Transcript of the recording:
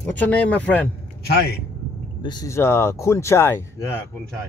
What's your name, my friend? Chai. This is Khun Chai. Yeah, Khun Chai.